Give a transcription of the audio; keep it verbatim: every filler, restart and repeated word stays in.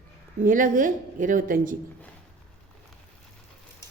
மிளகு இருபத்தஞ்சி.